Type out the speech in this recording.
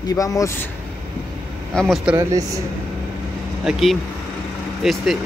Y vamos a mostrarles aquí este